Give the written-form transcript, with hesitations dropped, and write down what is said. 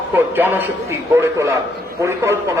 জনশক্তি গড়ে তোলার পরিকল্পনা।